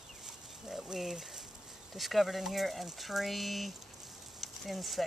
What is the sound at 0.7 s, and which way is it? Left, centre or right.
Speech, centre.